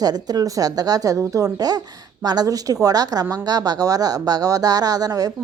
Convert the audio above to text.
చరిత్రలు శ్రద్ధగా చదువుతూ ఉంటే మన దృష్టి కూడా క్రమంగా భగవదారాధన వైపు.